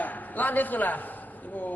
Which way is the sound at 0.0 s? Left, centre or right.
Left.